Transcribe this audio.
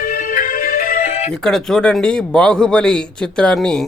ఇక్కడ చూడండి, బాహుబలి చిత్రాన్ని.